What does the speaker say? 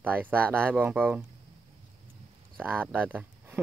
តែសាកដែរបងប្អូនស្អាតដែរតា។